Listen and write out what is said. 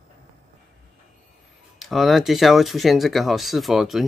好，那接下来会出现这个哈，是否准。